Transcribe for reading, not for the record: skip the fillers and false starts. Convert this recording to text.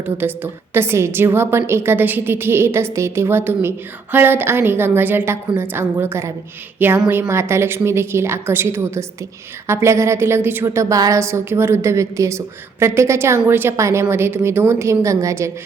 होत असतो. तसेच जेव्हा पण एकादशी तिथी येत असते तेव्हा तुम्ही हळद आणि गंगाजल टाकूनच आंघोळ करावी. यामुळे माता लक्ष्मी देखील आकर्षित होत असते. आपल्या घरातील अगदी छोटं बाळ असो किंवा वृद्ध व्यक्ती असो, प्रत्येकाच्या आंघोळीच्या पाण्यामध्ये तुम्ही 2 थेंब गंगाजल.